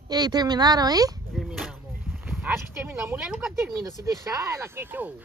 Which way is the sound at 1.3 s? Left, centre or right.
Centre.